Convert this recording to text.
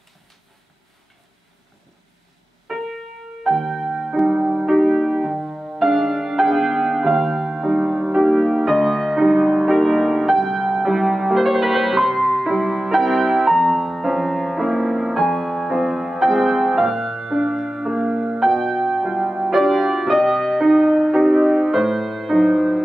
(no speech)